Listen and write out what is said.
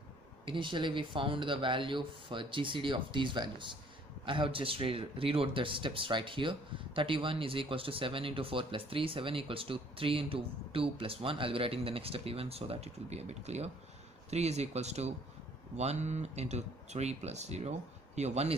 Initially we found the value for GCD of these values. I have just rewrote the steps right here. 31 is equals to 7 into 4 plus 3, 7 equals to 3 into 2 plus 1. I'll be writing the next step even so that it will be a bit clear. 3 is equals to 1 into 3 plus 0. Here 1 is